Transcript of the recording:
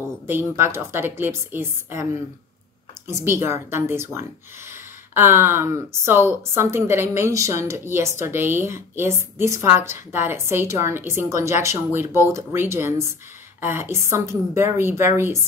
The impact of that eclipse is bigger than this one. So something that I mentioned yesterday is this fact that Saturn is in conjunction with both regions is something very, very